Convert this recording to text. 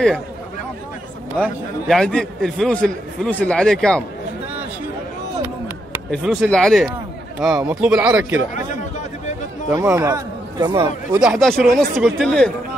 ها؟ يعني دي الفلوس اللي عليه كام؟ الفلوس اللي عليه مطلوب العرق كده. تمام تمام. وده 11 ونص قلت لي.